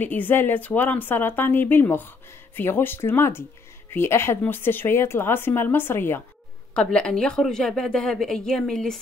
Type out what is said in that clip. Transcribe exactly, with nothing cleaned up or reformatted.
لإزالة ورم سرطاني بالمخ في غشت الماضي في أحد مستشفيات العاصمة المصرية، قبل أن يخرج بعدها بأيام.